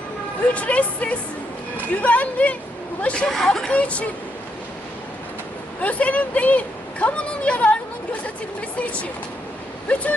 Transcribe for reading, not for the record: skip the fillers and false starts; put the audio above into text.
Ücretsiz, güvenli ulaşım hakkı için, özelin değil, kamunun yararının gözetilmesi için, bütün